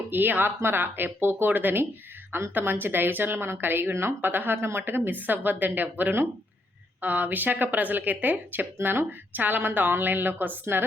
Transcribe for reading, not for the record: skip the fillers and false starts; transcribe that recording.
ఏ ఆత్మ పోకూడదని అంత మంచి దైవజనులు మనం కలిగి ఉన్నాం. 16న మట్టుగా మిస్ అవ్వద్దండి ఎవ్వరును. విశాఖ ప్రజలకైతే చెప్తున్నాను. చాలామంది ఆన్లైన్లోకి వస్తున్నారు.